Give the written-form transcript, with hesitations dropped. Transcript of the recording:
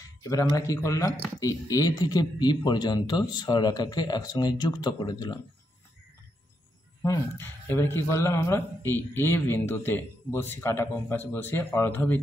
এবার আমরা কি করলাম, এই এ থেকে পি পর্যন্ত সরলরেখাকে একসঙ্গে যুক্ত করে দিলাম। এবার কি করলাম আমরা, এই এ বিন্দুতে বসিয়ে কাটা কম্পাস বসিয়ে অর্ধবৃত্ত।